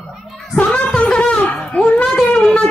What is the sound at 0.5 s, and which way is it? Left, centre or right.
Music, left.